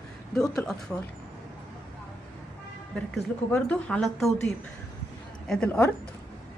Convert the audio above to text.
دي أوضة الأطفال. بركز لكم برضو على التوضيب. ادي الأرض.